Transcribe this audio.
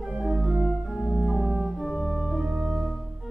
(no speech)